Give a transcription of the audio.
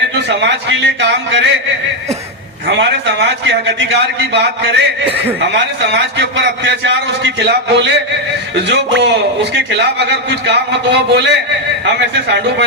जो समाज के लिए काम करे, हमारे समाज के हक अधिकार की बात करे, हमारे समाज के ऊपर अत्याचार उसके खिलाफ बोले, जो उसके खिलाफ अगर कुछ काम हो तो वह बोले। हम ऐसे सांडू।